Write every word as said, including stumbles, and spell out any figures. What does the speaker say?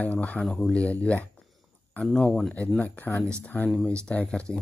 Waxaana uu leeyahay libaax. And no one, cidna, can stand, ma istaagi karto.